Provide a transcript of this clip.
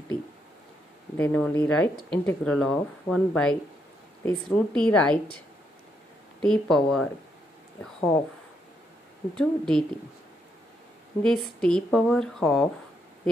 T. Then only write integral of 1 by this root t, write t power half into dt. This t power half.